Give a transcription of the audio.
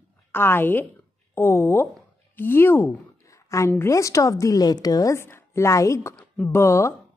I, O, U, and rest of the letters like B,